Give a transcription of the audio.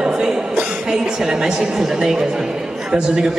所以开起来蛮辛苦的那个。但是那个。